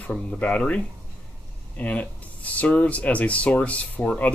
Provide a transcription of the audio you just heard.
From the battery, and it serves as a source for other